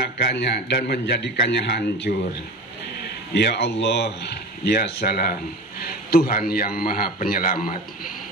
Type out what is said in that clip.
Dan menjadikannya hancur. Ya Allah, ya Salam, Tuhan yang Maha Penyelamat.